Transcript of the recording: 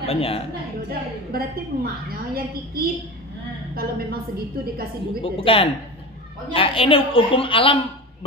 Banyak. Berarti emaknya yang kikit. Kalau memang segitu dikasih duit. Bukan. Ini hukum alam.